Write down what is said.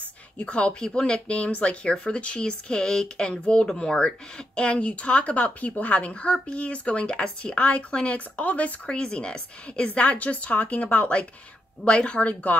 You call people nicknames like here for the cheesecake and Voldemort, and you talk about people having herpes, going to STI clinics, all this craziness. Is that just talking about like lighthearted gossip?